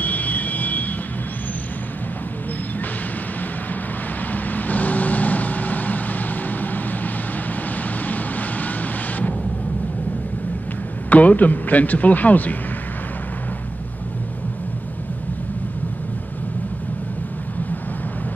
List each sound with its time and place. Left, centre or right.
0.0 s vehicle: left
4.3 s vehicle: left
11.1 s speech: left